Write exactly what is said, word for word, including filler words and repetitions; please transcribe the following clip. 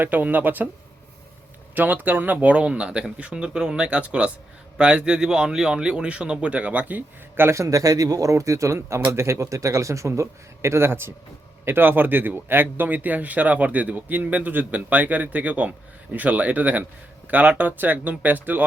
একটা ওন্না পাচ্ছেন, চমৎকার ওন্না, বড় ওন্না। দেখেন কি সুন্দর করে ওন্নায় কাজ করা আছে। প্রাইস দিয়ে দিব অনলি অনলি উনিশশো নব্বই টাকা। বাকি কালেকশন দেখাই দিব পরবর্তীতে, চলেন আমরা দেখাই প্রত্যেকটা কালেকশন সুন্দর। এটা দেখাচ্ছি, এটা অফার দিয়ে দিব, একদম ইতিহাসের সেরা অফার দিয়ে দিব। কিনবেন তো জিতবেন, পাইকারি থেকে কম ইনশাল্লাহ। এটা দেখেন কালারটা হচ্ছে একদম প্যাস্টেল।